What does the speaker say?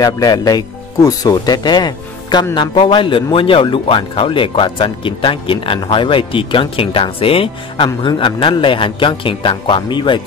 လႄႈ လႆႈၵုသူဝ်ႇတႄႉတႄႉ။ ၵမ်ႈၼမ် ပေႃးဝၢႆးလိူၼ်မူၼ်းယဝ်ႉ လုၵ်ႈဢွၼ်ႇၶဝ် လႄႇၵႂႃႇၸၼ်ၵိၼ်တၢင်းၵိၼ် ဢၼ်ႁွႆႈဝႆႉတီႈၵျွင်းၶဵင်ႇတၢင်ႇသေ ဢမ်ႇႁိုင်ဢမ်ႇၼၢၼ်း လႆႈႁၼ်ၵျွင်းၶဵင်ႇတၢင်ႇၵႂႃႇမီးဝႆႉ